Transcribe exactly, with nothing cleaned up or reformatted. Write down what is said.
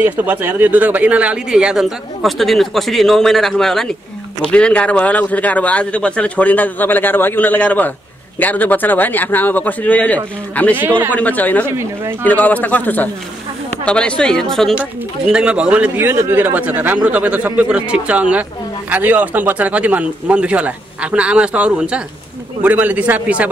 यस्तो बच्चा हेर्दा यो दुधको यिनीहरूलाई अलिकति याद हो नि त, कस्तो दिनु कसरी नौ महिना राख्नुभयो होला नि, भोकलिन पनि गाह्रो भयो होला, उठेर गाह्रो भयो। आज त्यो बच्चालाई छोडिदिँदा तपाईँलाई गाह्रो भयो कि उनीहरूलाई गाह्रो भयो? गाह्रो त बच्चालाई भयो नि, आफ्नो आमा बाबा कसरी रोयो अहिले? हामीले सिकाउनु पर्ने बच्चा होइन र? यिनीहरूको अवस्था कस्तो छ तपाईँलाई यसो हेर्नु सोध्नु त, जिन्दगीमा भगवान्ले दियो नि त दुधेर बच्चा त राम्रो, तपाईँ त सबै कुरो ठिक छ अङ्ग। आज यो अवस्थामा बच्चालाई कति मन मन दुख्यो होला, आफ्नो आमा जस्तो अरू हुन्छ? बुढीमाले दिशा पिसा।